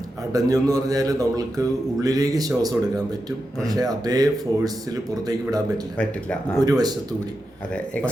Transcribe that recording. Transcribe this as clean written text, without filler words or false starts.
അടഞ്ഞു എന്ന് പറഞ്ഞാൽ നമ്മൾക്ക് ഉള്ളിലേക്ക് ശ്വാസം എടുക്കാൻ പറ്റും, പക്ഷെ അതേ ഫോഴ്സിൽ പുറത്തേക്ക് വിടാൻ പറ്റില്ല. പറ്റില്ല. ഒരു വശത്തുകൂടി. അതെ.